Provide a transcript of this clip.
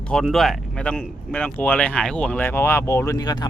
ทนด้วยไม่ต้องกลัวเลยหายห่วงเลยเพราะว่าโบรุ่นนี้ก็ทำ